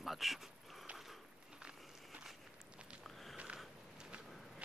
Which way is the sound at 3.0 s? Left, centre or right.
Centre.